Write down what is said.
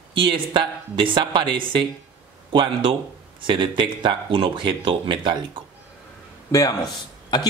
Y esta desaparece cuando se detecta un objeto metálico. Veamos, aquí.